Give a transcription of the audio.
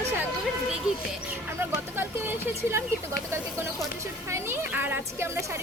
সাগর দিঘিতে। আমরা গতকালকে এসেছিলাম, কিন্তু গতকালকে কোনো ফটোশ্যুট হয়নি। আর আজকে আমরা শাড়ি।